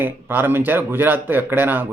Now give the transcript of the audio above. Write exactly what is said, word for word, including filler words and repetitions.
ప్రారంభించారు. గుజరాత్ ఎక్కడైనా.